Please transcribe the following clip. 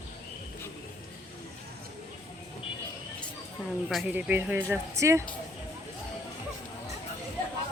আমি বাহিরে বের হয়ে যাচ্ছি।